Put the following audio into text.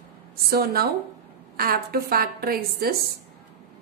So now I have to factorize this.